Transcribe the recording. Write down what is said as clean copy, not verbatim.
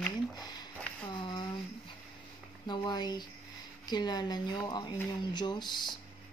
Naway kilala nyo ang inyong Diyos.